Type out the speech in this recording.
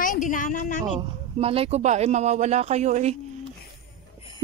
Ay, dinaanan namin. Oh, malay ko ba, eh, mawawala kayo eh.